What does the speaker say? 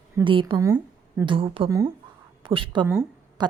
దీపము, ధూపము, పుష్పము.